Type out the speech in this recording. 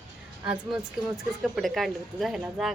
आज मोजके मोजकेच कपडे काढले होते, जायला जागा.